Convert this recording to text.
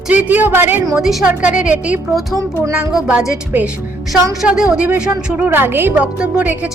তৃতীয়বারের মোদী সরকারের এটি প্রথম পূর্ণাঙ্গ বাজেট পেশ। সংসদে অধিবেশন শুরুর আগেই বক্তব্য রেখেছেন।